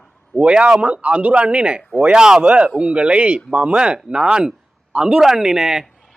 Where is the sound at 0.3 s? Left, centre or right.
Right.